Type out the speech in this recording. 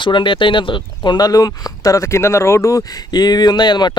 చూడండి, ఎత్తైన కొండలు, తర్వాత కింద రోడ్డు ఇవి ఉన్నాయి అన్నమాట.